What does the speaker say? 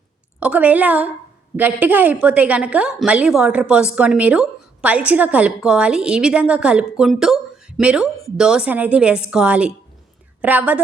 ఒకవేళ గట్టిగా అయిపోతే కనుక మళ్ళీ వాటర్ పోసుకొని మీరు పల్చగా కలుపుకోవాలి. ఈ విధంగా కలుపుకుంటూ మీరు దోశ అనేది వేసుకోవాలి. రవ్వ.